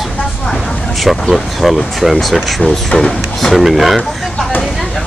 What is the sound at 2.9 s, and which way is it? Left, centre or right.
Speech, left.